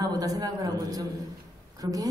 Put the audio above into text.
보다 생각을 하고 좀 그렇게.